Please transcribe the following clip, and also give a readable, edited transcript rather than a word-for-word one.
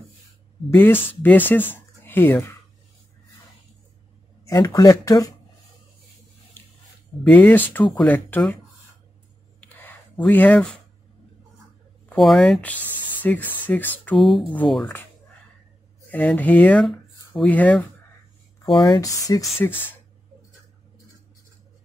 Base is here and collector, base to collector we have 0.662 volt, and here we have 0.66.